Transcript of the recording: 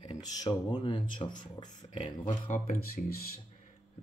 And so on and so forth. And what happens is